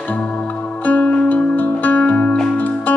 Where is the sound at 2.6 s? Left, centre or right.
Left.